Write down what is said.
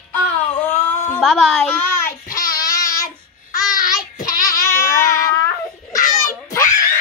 Oh. Bye-bye. iPad. iPad. iPad.